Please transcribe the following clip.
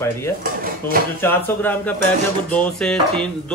Expiry है। तो जो 400 ग्राम का पैक है वो 2 से 3।